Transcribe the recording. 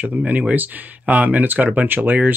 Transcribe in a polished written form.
Of them anyways, and it's got a bunch of layers.